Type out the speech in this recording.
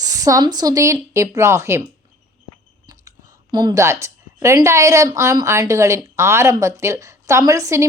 சம்சுதீன் இப்ராஹிம் மும்தாஜ் 2000ஆம் ஆண்டுகளின் ஆரம்பத்தில் தமிழ்.